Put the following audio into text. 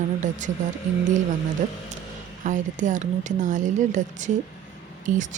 ഡച്ചുകാർ ഇന്ത്യയിൽ വന്നത്. 1604 Dutch east.